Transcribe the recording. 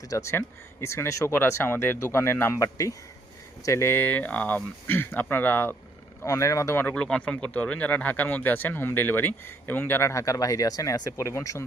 চাচ্ছেন, স্ক্রিনে শো করা আছে আমাদের দোকানের নাম্বারটি। চাইলে আপনারা অনলাইনের মাধ্যমে অর্ডারগুলো কনফার্ম করতে পারবেন। যারা ঢাকার মধ্যে আছেন হোম ডেলিভারি, এবং যারা ঢাকার বাইরে আছেন এসে পরিবহন।